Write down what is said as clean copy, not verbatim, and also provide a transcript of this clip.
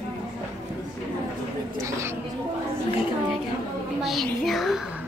Hello.